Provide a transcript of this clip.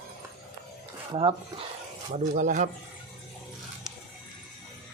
นะครับ มาดูกันนะครับ